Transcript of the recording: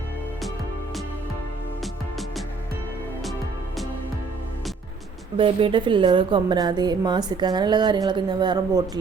ബേബിയുടെ ഫില്ലർ, കൊമ്പനാതി, മാസിക അങ്ങനെയുള്ള കാര്യങ്ങളൊക്കെ ഞാൻ വേറെ ബോട്ടിൽ.